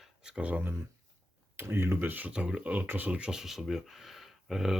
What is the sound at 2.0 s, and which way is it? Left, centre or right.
Speech, right.